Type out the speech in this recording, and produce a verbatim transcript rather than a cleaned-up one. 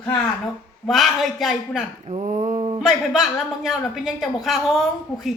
ค่าเนาะว้าเฮ้ยใจกูนั่น โอ้ ไม่ไปบ้านลำบางยาวน่ะเป็นยังจังบ่ค่าห้องกูคิด